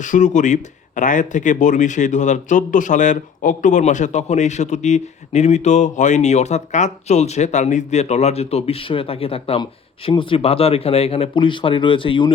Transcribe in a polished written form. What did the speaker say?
শুরু করি রায়ের থেকে বর্মি সেই 2014 সালের অক্টোবর মাসে। তখন এই সেতুটি নির্মিত হয়নি, অর্থাৎ কাজ চলছে। তার নিচ দিয়ে ট্রলার যেত, বিস্ময়ে তাকিয়ে থাকতাম। সিংহশ্রী বাজার, এখানে এখানে পুলিশ ফাঁড়ি রয়েছে, ইউনিয়ন।